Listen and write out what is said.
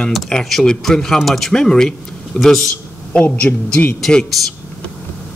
And actually print how much memory this object D takes.